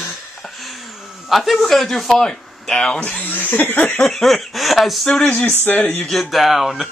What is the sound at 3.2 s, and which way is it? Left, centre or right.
Speech, left.